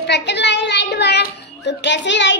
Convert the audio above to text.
Packet line light वाला तो कैसे लाइट।